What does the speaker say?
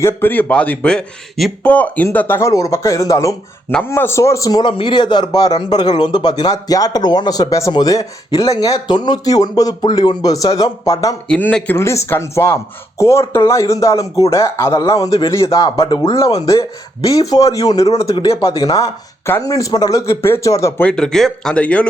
மிகப்பெரிய பாதிப்பு. இப்போ இந்த தகவல் ஒரு பக்கம் இருந்தாலும் நம்ம சோர்ஸ் மூலம் மீடியா தர்பார் நண்பர்கள் வந்து பார்த்தீங்கன்னா தியேட்டர் ஓனர்ஸை பேசும்போது இல்லைங்க, 99.9% படம் இன்னைக்கு ரிலீஸ் கன்ஃபார்ம். கோர்ட்டெல்லாம் இருந்தாலும் கூட அதெல்லாம் வந்து வெளியே தான். பட் உள்ள வந்து B4U நிறுவனத்துக்கிட்டே பார்த்தீங்கன்னா கன்வின்ஸ் பண்ணுற அளவுக்கு பேச்சுவார்த்தை போயிட்டு இருக்கு. அந்த 7